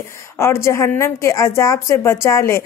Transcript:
और जहन्नम के अजाब से बचा ले।